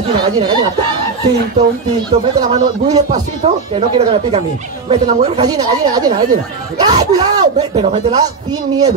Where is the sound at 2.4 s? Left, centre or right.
Centre.